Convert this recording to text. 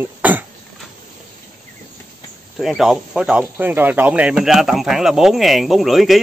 Thức ăn trộn, phối trộn, thức ăn trộn này mình ra tầm khoảng là 4.000, 4,5 kg.